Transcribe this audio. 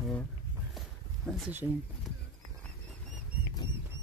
Das ist schön.